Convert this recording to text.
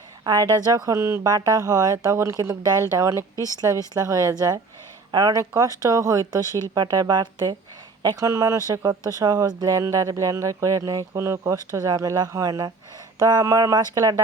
আর এটা যখন বাটা হয় তখন কিন্তু ডালটা অনেক পিছলা পিছলা হয়ে যায়, আর অনেক কষ্ট হইতো শিলপাটায় বাটতে। এখন মানুষের কত সহজ, ব্লেন্ডার ব্লেন্ডার করে নেয়, কোনো কষ্ট ঝামেলা হয় না। তো আমার মাসকালার।